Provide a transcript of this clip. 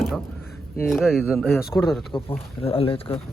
ಈಗ ಇದನ್ನು ಸ್ಕೂಟರ್ ಎತ್ಕೊಪ್ಪ, ಅಲ್ಲೇ ಎತ್ಕೊ.